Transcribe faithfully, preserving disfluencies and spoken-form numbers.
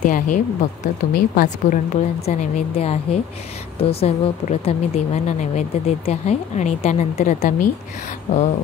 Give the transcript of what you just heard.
आहे. बघता तुम्ही, पाच पुरणपोळ्यांचा नैवेद्य आहे तो सर्वप्रथम मी देवांना नैवेद्य देते आहे आणि त्यानंतर आता मी.